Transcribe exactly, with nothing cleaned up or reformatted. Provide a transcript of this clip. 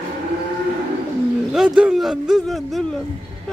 Lan dur lan, dur lan, dur lan.